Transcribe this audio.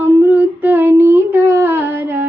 અમૃતની ધારા.